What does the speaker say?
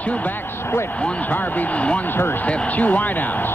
Two back split. One's Harvey and one's Hurst. Have two wideouts.